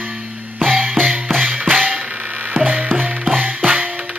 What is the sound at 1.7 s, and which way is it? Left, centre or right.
Music, right.